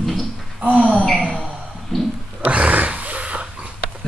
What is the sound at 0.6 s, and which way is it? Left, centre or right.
Speech, right.